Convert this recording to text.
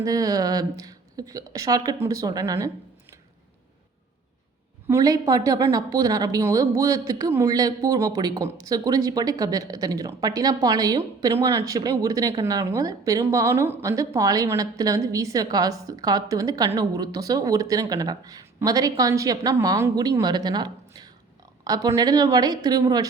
வந்து ஷார்ட்கட் மட்டும் சொல்கிறேன் நான். முல்லைப்பாட்டு அப்புறம் நப்பூதனார் அப்படிங்கும்போது பூதத்துக்கு முல்லை பூ ரொம்ப பிடிக்கும். ஸோ குறிஞ்சிப்பாட்டு கபிலர் தெரிஞ்சிடும். பட்டினப்பாலையும் பெரும்பாணாற்றுப்படையும் உருத்தின கண்ணார் அப்படிங்கும்போது பெரும்பாலும் வந்து பாலைவனத்தில் வந்து வீசுகிற காற்று வந்து கண்ணை உறுத்தும். ஸோ உருத்திரங்கண்ணனார். மதுரை காஞ்சி அப்படின்னா மாங்குடி மருதனார். அப்புறம் நெடுநல்வாடை திருமுருகாட்சி.